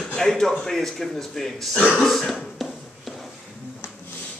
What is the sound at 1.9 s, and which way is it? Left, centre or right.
Throat clearing, centre.